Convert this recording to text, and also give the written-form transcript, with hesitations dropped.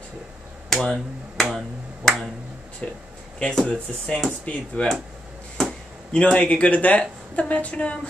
2, 1, 1, 1, 2. Okay, so it's the same speed throughout. You know how you get good at that? The metronome.